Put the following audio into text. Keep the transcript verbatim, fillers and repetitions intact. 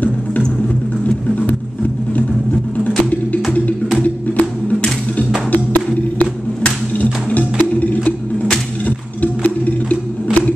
(no speech)